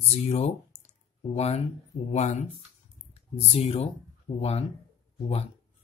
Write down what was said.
0 1 1 0 1 1.